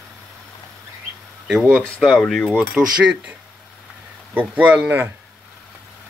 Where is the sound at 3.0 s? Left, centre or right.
Centre.